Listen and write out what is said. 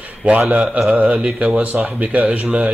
وعلى آلك وصحبك أجمعين.